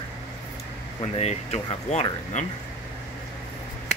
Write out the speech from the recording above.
when they don't have water in them.